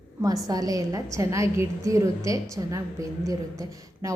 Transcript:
ಮಸಾಲೆ ಎಲ್ಲ ಚೆನ್ನಾಗಿ ಹಿಡ್ದಿರುತ್ತೆ, ಚೆನ್ನಾಗಿ ಬೆಂದಿರುತ್ತೆ. ನಾವು.